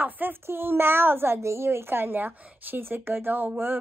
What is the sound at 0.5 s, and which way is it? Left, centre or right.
A woman's voice, right.